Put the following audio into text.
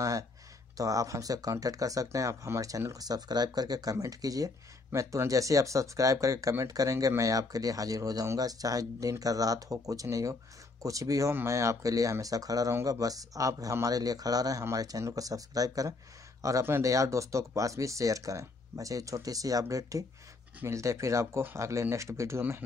है तो आप हमसे कांटेक्ट कर सकते हैं। आप हमारे चैनल को सब्सक्राइब करके कमेंट कीजिए। मैं तुरंत जैसे ही आप सब्सक्राइब करके कमेंट करेंगे मैं आपके लिए हाजिर हो जाऊंगा, चाहे दिन का रात हो, कुछ नहीं हो, कुछ भी हो, मैं आपके लिए हमेशा खड़ा रहूँगा। बस आप हमारे लिए खड़ा रहें, हमारे चैनल को सब्सक्राइब करें और अपने यार दोस्तों के पास भी शेयर करें। बस ये छोटी सी अपडेट थी। मिलते हैं फिर आपको अगले नेक्स्ट वीडियो में।